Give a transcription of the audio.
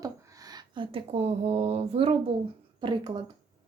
Такого виробу, приклад.